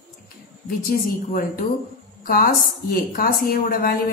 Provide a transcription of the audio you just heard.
Which is equal to cos A. Cos A ஓட value.